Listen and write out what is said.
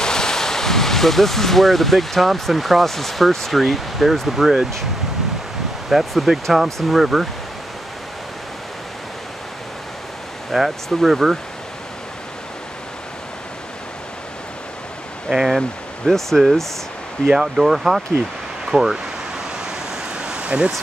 So this is where the Big Thompson crosses First Street. There's the bridge. That's the Big Thompson River. That's the river. And this is the outdoor hockey court. And it's